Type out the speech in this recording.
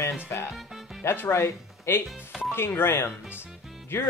Trans fat. That's right, 8 fucking grams. If you're